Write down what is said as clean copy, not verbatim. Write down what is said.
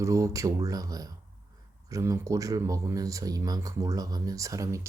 이렇게 올라가요. 그러면 꼬리를 먹으면서 이만큼 올라가면 사람이.